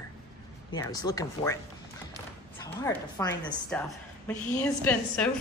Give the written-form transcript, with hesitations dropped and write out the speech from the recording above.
Yeah, I was looking for it. It's hard to find this stuff, but he has been so